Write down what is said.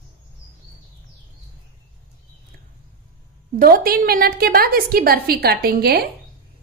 2-3 minute के बाद इसकी बर्फी काटेंगे।